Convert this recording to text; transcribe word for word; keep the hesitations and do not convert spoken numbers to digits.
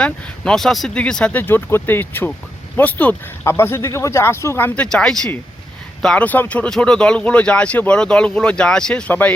নওশাদ সিদ্দিকির সাথে জোট করতে ইচ্ছুক, প্রস্তুত। আব্বাস সিদ্দিকি বলছে আসুক, আমি তো চাইছি। তো আরও সব ছোট ছোট দলগুলো যা আছে, বড় দলগুলো যা আছে, সবাই।